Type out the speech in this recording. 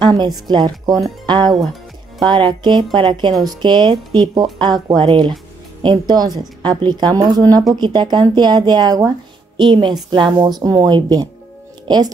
A mezclar con agua. ¿Para qué? Para que nos quede tipo acuarela. Entonces aplicamos una poquita cantidad de agua y mezclamos muy bien.